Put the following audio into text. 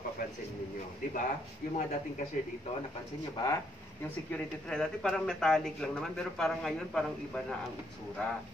Papansin ninyo, di ba? Yung mga dating cashier dito, napansin niyo ba? Yung security threat, dati parang metallic lang naman, pero parang ngayon parang iba na ang itsura.